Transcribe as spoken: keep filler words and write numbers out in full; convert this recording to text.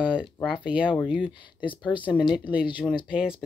Raphael, where you, this person manipulated you in his past, but